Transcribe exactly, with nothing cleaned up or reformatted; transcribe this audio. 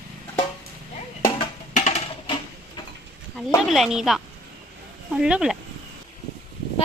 நல்ல பிள்ளை நீ தான், நல்ல பிள்ளை.